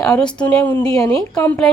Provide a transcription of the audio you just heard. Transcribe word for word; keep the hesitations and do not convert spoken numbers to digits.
అరుస్తూనే ఉంది అని కంప్లైంట్.